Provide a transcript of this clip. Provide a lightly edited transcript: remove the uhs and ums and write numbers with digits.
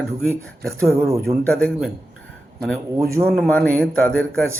ঢুকি, ডাক্তার এবার ওজনটা দেখবেন, মানে ওজন মানে তাদের কাছে।